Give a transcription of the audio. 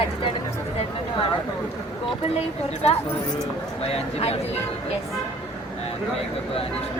അജിതേട്ടനും സുജിതേട്ടനുമാണ്. ഗോകുലിന്റെ ഈ kurta by Anjali. Anjali, yes. And makeup Aneesh.